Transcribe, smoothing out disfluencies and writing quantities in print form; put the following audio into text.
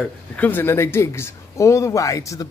He comes in and he digs all the way to the